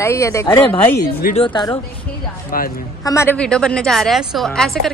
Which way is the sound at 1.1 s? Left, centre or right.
Left.